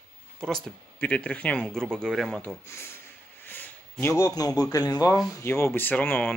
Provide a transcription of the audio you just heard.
Просто перетряхнем, грубо говоря, мотор. Не лопнул бы коленвал, его бы все равно